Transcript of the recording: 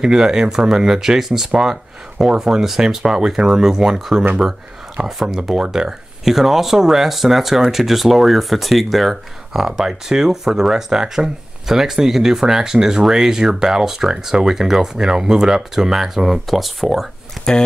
We can do that in from an adjacent spot, or if we're in the same spot, we can remove one crew member from the board there. You can also rest, and that's going to just lower your fatigue there by 2 for the rest action. The next thing you can do for an action is raise your battle strength. So we can go, move it up to a maximum of +4.